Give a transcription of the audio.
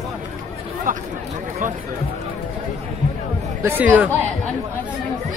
Let's see.